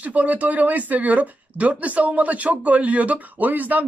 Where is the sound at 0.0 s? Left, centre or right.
Right.